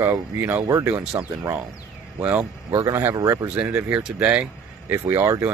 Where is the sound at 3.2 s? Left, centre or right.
Right.